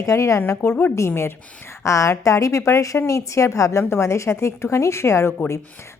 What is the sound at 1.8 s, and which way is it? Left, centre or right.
A woman's voice, left.